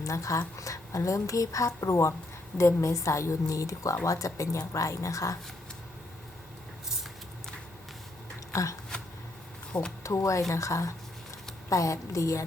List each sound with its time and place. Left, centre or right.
0.0 s a woman's voice: left
8.5 s a woman's voice: left
8.9 s shuffling cards: centre
10.0 s a woman's voice: left